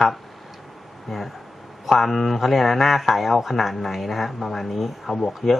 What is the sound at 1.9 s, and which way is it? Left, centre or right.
Speech, centre.